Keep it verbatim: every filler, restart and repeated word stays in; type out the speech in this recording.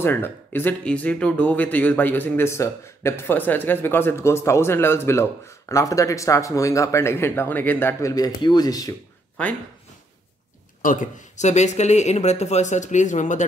Is it easy to do with use by using this uh, depth first search, guys? Because it goes thousand levels below, and after that it starts moving up and again down again. That will be a huge issue. Fine. Okay, so basically in breadth first search, please remember that.